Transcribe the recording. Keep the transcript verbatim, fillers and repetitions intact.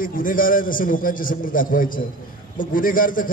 गुन्हेगार आहेत असं लोकांच्या समोर दाखवायचं. मग गुन्हेगार तर.